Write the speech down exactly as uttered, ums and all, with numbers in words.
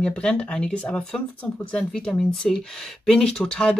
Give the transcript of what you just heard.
Mir brennt einiges, aber fünfzehn Prozent Vitamin C bin ich total